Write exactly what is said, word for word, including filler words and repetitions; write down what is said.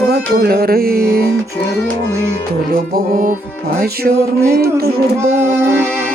Два кольори, Червоний то любов, а чорний то журба.